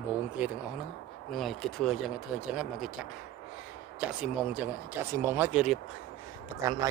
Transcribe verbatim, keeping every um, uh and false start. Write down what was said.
មងគេទាំងអស់ហ្នឹងហ្នឹងហើយគេធ្វើអញ្ចឹងធ្វើអញ្ចឹងហើយបានគេចាក់ចាក់ស៊ីម៉ងអញ្ចឹងចាក់ស៊ីម៉ងហើយគេរៀបប្រកាន់ដៃ។